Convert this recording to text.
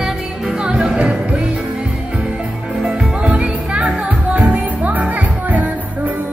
Digo lo que fuiste, un ingrato con mi pobre corazón.